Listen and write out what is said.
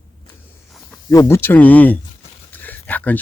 요 무청이 약간.